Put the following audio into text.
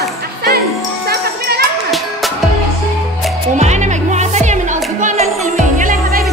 أحسنت، سقفه كبيرة لأحمد. ومعانا مجموعة تانية من اصدقائنا الحلوين. يلا يا حبايبي.